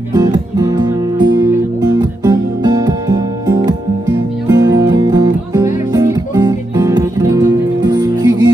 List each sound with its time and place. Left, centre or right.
0.1 s music: centre